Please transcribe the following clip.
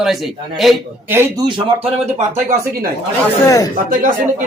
জানাইছে। এই দুই সমর্থনের মধ্যে পার্থক্য আছে কি নাই? পার্থক্য আছে নাকি?